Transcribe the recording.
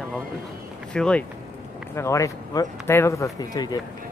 なんかすごい、なんか笑い、大爆笑して一人で。